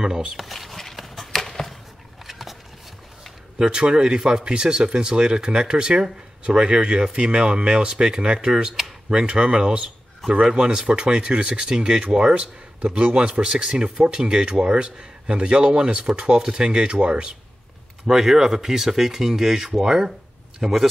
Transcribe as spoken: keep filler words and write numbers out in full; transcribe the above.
Terminals. There are two hundred eighty-five pieces of insulated connectors here. So right here you have female and male spade connectors, ring terminals. The red one is for twenty-two to sixteen gauge wires, the blue one's for sixteen to fourteen gauge wires, and the yellow one is for twelve to ten gauge wires. Right here I have a piece of eighteen gauge wire, and with a